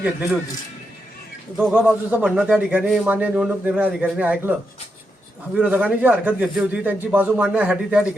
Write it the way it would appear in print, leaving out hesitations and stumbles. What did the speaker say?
घेतलेली होती. दोघं बाजूचं म्हणणं त्या ठिकाणी मान्य निवडणूक निर्णय अधिकाऱ्यांनी ऐकलं. विरोधकांनी जी हरकत घेतली होती, त्यांची बाजू मांडण्यासाठी त्या ठिकाणी.